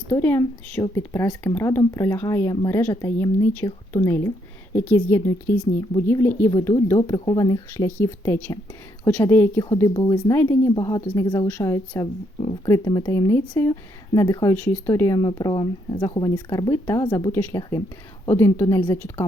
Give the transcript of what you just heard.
Історія, що під Празьким градом пролягає мережа таємничих тунелів, які з'єднують різні будівлі і ведуть до прихованих шляхів втечі. Хоча деякі ходи були знайдені, багато з них залишаються вкритими таємницею, надихаючи історіями про заховані скарби та забуті шляхи. Один тунель за чутками.